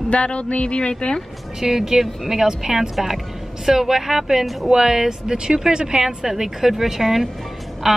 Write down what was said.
That Old Navy right there to give Miguel's pants back. So what happened was the two pairs of pants that they could return,